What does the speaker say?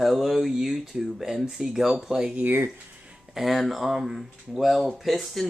Hello YouTube, MC GoPlay here, and well, Piston